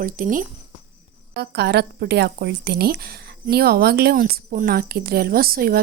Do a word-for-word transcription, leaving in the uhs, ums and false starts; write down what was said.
ಹಾಕ್ಕೊಳ್ತೀನಿ. ಖಾರದ ಪುಡಿ ಹಾಕ್ಕೊಳ್ತೀನಿ. ನೀವು ಆವಾಗಲೇ ಒಂದು ಸ್ಪೂನ್ ಹಾಕಿದ್ರಿ ಅಲ್ವಾ, ಸೊ ಇವಾಗ.